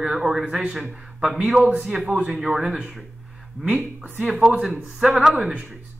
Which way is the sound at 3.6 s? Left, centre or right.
Right.